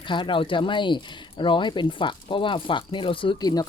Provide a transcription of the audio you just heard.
คะเราจะไม่รอให้เป็นฝัก เพราะว่าฝักนี่เราซื้อกินเรา